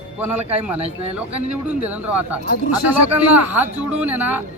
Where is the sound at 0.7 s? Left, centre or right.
Centre.